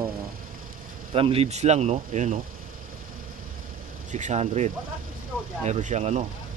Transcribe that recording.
From leaves lang, no? Ayun, no? 600. Meron siyang ano.